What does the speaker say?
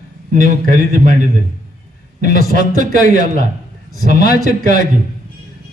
ನೀವು ಖರೀದಿ ಮಾಡಿದಿರಿ. ನಿಮ್ಮ ಸ್ವಂತಕ್ಕಾಗಿ ಅಲ್ಲ, ಸಮಾಜಕ್ಕಾಗಿ.